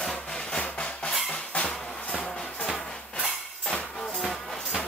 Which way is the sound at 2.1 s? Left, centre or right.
Centre.